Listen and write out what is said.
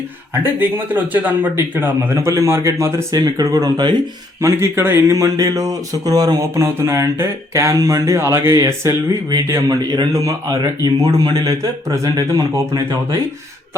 అంటే దిగుమతులు వచ్చేదాన్ని బట్టి ఇక్కడ మదనపల్లి మార్కెట్ మాత్రం సేమ్ ఇక్కడ కూడా ఉంటాయి. మనకి ఇక్కడ ఎన్ని మండీలు శుక్రవారం ఓపెన్ అవుతున్నాయంటే can మండి, అలాగే ఎస్ఎల్వి, విటిఎం మండి, ఈ మూడు మండీలు అయితే ప్రజెంట్ అయితే మనకు ఓపెన్ అయితే అవుతాయి.